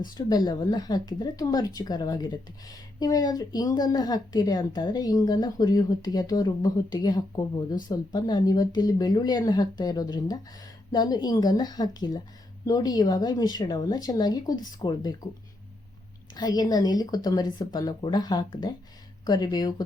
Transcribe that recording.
ಅಷ್ಟು ಬೆಲ್ಲವನ್ನು ಹಾಕಿದರೆ ತುಂಬ ರುಚಿಕರವಾಗಿರುತ್ತೆ. ನೀವೇನಾದರೂ ಇಂಗನ್ನು ಹಾಕ್ತೀರಿ ಅಂತಾದರೆ ಇಂಗನ್ನು ಹುರಿಯೋ ಹೊತ್ತಿಗೆ ಅಥವಾ ರುಬ್ಬ ಹೊತ್ತಿಗೆ ಹಾಕ್ಕೋಬೋದು ಸ್ವಲ್ಪ. ನಾನಿವತ್ತಿಲ್ಲಿ ಬೆಳ್ಳುಳ್ಳಿಯನ್ನು ಹಾಕ್ತಾ ಇರೋದ್ರಿಂದ ನಾನು ಇಂಗನ್ನು ಹಾಕಿಲ್ಲ. ನೋಡಿ, ಇವಾಗ ಮಿಶ್ರಣವನ್ನು ಚೆನ್ನಾಗಿ ಕುದಿಸ್ಕೊಳ್ಬೇಕು. ಹಾಗೆ ನಾನಿಲ್ಲಿ ಕೊತ್ತಂಬರಿ ಸೊಪ್ಪನ್ನು ಕೂಡ ಹಾಕಿದೆ. ಕರಿಬೇವು.